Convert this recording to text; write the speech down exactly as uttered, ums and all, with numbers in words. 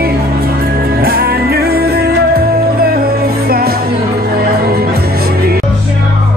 I knew the love of a father was.